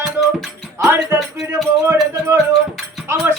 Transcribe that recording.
ఆడి తలుచుకుంటే మొగోడు ఎంత తోడు. అవ.